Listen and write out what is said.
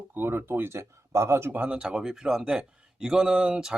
그거를 또 이제 막아주고 하는 작업이 필요한데, 이거는